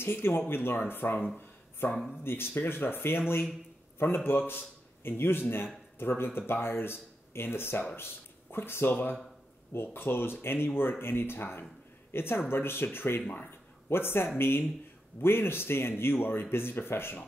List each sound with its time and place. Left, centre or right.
0.0 s a man's voice: left